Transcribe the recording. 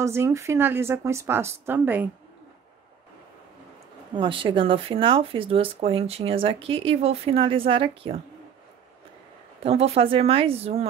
Finaliza com espaço também. Ó, chegando ao final, fiz duas correntinhas aqui e vou finalizar aqui, ó. Então, vou fazer mais uma.